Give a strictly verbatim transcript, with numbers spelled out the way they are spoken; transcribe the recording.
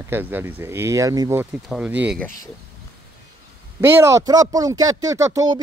Kezd el izé. Éjjel mi volt itt, hallod, jégeső. Béla, trappolunk kettőt a Tóbi.